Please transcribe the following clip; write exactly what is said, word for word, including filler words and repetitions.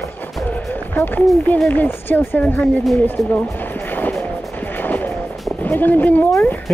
How can it be that it's still seven hundred meters to go? There gonna be more?